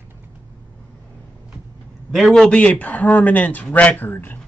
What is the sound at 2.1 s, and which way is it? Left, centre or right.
Speech, centre.